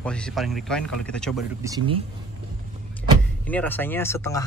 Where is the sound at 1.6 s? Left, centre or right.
Centre.